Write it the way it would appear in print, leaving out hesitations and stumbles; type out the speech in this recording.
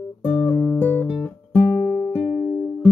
(no speech)